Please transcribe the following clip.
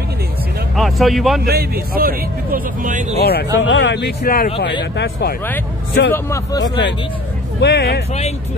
Beginnings, you know. Ah, so you wonder? Maybe, sorry, because of my English. All right, so all right, we clarify that. That's fine. Right? So, it's not my first language. Where? I'm trying to.